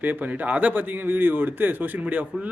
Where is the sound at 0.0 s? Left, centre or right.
Right.